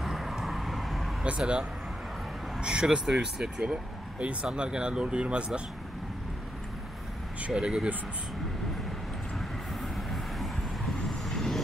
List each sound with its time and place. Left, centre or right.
0.0 s vehicle: centre
1.2 s speech: centre
7.4 s speech: centre
9.8 s vehicle: centre